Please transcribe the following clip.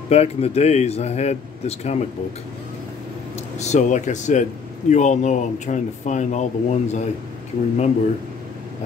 Back in the days, I had this comic book. So, like I said, you all know I'm trying to find all the ones I can remember.